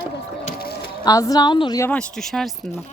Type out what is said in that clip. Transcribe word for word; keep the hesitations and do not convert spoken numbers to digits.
Azra Nur, yavaş düşersin bak.